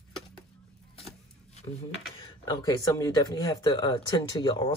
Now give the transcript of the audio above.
Okay, some of you definitely have to tend to your